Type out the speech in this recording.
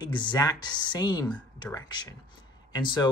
Exact same direction. And so